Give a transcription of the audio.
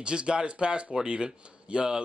He just got his passport even.